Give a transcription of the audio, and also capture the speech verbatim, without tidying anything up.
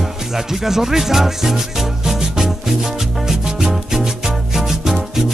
La chica sonrisas.